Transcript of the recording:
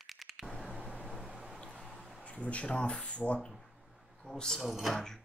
Acho que eu vou tirar uma foto com o celular de